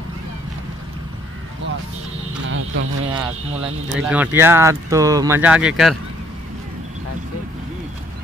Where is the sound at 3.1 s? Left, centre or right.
Centre.